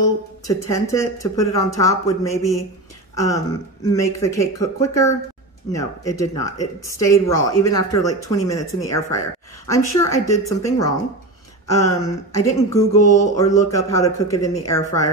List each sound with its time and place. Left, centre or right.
0.5 s speech: centre
13.0 s mantra: left
13.4 s speech: centre